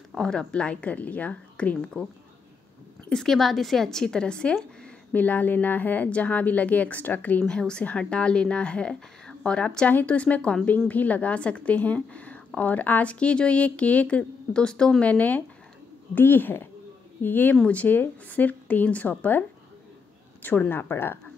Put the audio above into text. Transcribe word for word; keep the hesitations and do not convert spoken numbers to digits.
और अप्लाई कर लिया क्रीम को। इसके बाद इसे अच्छी तरह से मिला लेना है। जहाँ भी लगे एक्स्ट्रा क्रीम है उसे हटा लेना है। और आप चाहें तो इसमें कॉम्बिंग भी लगा सकते हैं। और आज की जो ये केक दोस्तों मैंने दी है, ये मुझे सिर्फ तीन सौ पर छोड़ना पड़ा।